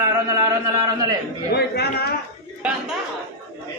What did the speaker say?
600, 600, 600.